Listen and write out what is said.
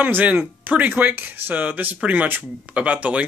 Comes in pretty quick, so this is pretty much about the length.